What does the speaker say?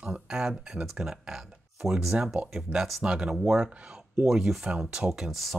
On add, and it's gonna add. For example, if that's not gonna work, or you found tokens